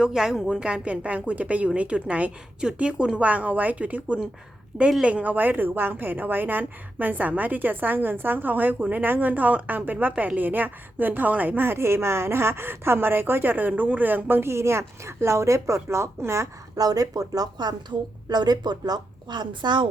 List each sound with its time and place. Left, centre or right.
0.0 s a woman's voice: centre
0.6 s a woman's voice: centre; by 16.5 s right
16.7 s speech: right
18.3 s a woman's voice: right